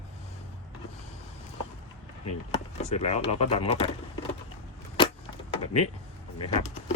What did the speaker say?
นี่เสร็จแล้วเราก็ดันเข้าไป แบบนี้เห็นไหมครับ